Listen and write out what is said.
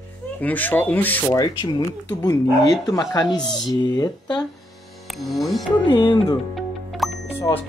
Um short muito bonito, uma camiseta muito lindo. Pessoal,